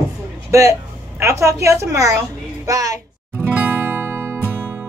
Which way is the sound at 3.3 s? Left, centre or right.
Right.